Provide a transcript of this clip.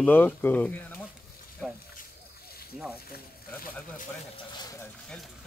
Loco. No, este no. Pero algo se parece al Kelvin.